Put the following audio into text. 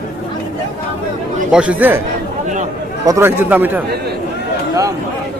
বয়স হয়েছে? কত রাখছেন দাম এটার?